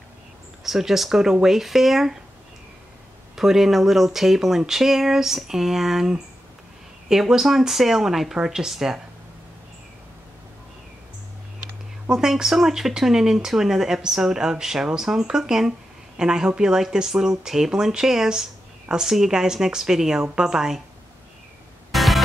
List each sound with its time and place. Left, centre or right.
0.7 s speech: centre
3.3 s speech: centre
12.1 s speech: centre
21.9 s music: centre